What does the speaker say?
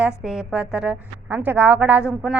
असते. तर आमच्या गावाकडं अजून पुन्हा.